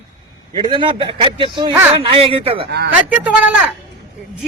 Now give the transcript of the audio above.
ಹಿಡ್ದನ ಕತ್ತಿತ್ತು, ಈಗ ನಾಯಿ ಆಗೈತದ. ಕತ್ತಿ ತಗೊಳಲ್ಲ.